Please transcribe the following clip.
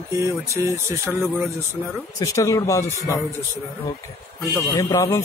వచ్చి సిస్టర్లు కూడా చూస్తున్నారు. సిస్టర్లు కూడా బాగా చూస్తున్నారు. బాగా చూస్తున్నారు. ఓకే. అంత బాగా. ఏం ప్రాబ్లమ్స్?